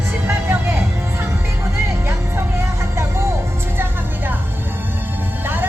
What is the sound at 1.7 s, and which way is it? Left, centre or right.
Music, right.